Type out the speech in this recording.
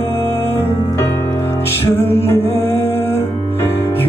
沉默。